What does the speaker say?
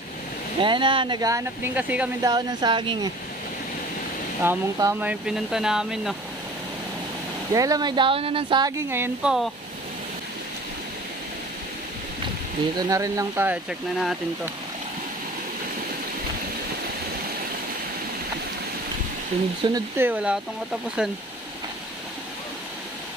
Ayan na, naghahanap din kasi kami dahon ng saging eh. Tamang tama yung pinunta namin, no. Yela, may dahon na ng saging. Ayun po. Dito na rin lang tayo. Check na natin to. Sunod-sunod to eh. Wala itong katapusan.